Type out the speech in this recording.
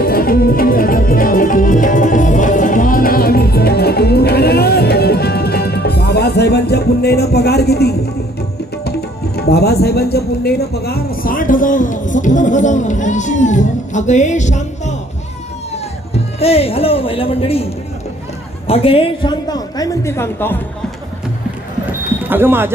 बाबासाहेबांच्या पुण्याईनं पगार किती? बाबासाहेबांच्या पुण्याईनं पगार 60,000, 70,000. अगं ए शांता, ए हॅलो महिला मंडळी, अगं ए शांता, काय म्हणते कांता? अगं माझ्या.